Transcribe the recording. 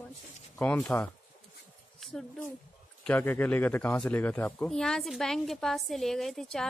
कौन था? सुड्डू। क्या कह के ले गए थे, कहाँ से ले गए थे आपको? यहाँ से बैंक के पास से ले गए थे। 4।